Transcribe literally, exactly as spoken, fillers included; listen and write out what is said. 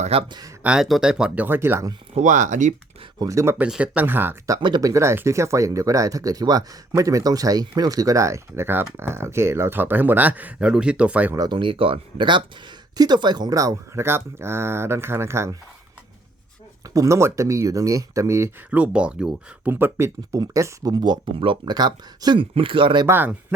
ครับไอตัว tripod เดี๋ยวค่อยทีหลัง เพราะว่าอันนี้ผมซื้อมาเป็นเซตตั้งหากแต่ไม่จำเป็นก็ได้ซื้อแค่ไฟอย่างเดียวก็ได้ ถ้าเกิดที่ว่าไม่จำเป็นต้องใช้ไม่ต้องซื้อก็ได้นะครับอ่าโอเค เราถอดไปให้หมดนะเราดูที่ตัวไฟของเราตรงนี้ก่อนนะครับ ที่ตัวไฟของเรานะครับอ่าด้านข้างด้านข้าง ปุ่มทั้งหมดจะมีอยู่ตรงนี้ จะมีรูปบอกอยู่ ปุ่มเปิดปิด ปุ่ม S ปุ่มบวก ปุ่มลบนะครับ ซึ่งมันคืออะไรบ้าง